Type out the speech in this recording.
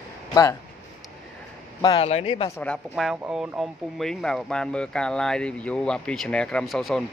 បាទឥឡូវនេះបាទសម្រាប់ពុកម៉ែបងប្អូនអ៊ំពូមីងបាទបានមើលការ live review បាទពី Channel ក្រឹម007។